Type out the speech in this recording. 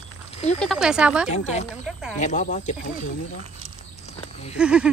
Vuốt cái tóc ra sao bác? Chán chán. Nè bó bó chụp hậu trường đi bó.